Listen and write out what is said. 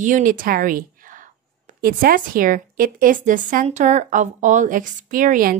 Unitary. It says here, it is the center of all experience.